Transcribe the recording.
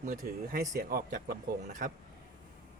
มือถือให้เสียงออกจากลำโพงนะครับ